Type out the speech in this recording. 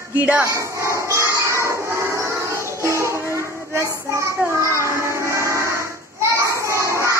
ಗಿಡ ರಸತಾಣ.